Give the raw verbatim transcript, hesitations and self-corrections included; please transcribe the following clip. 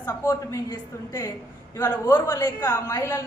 Support మేము చేస్తుంటే ఇవాళ ఓర్వలేక మహిళలు.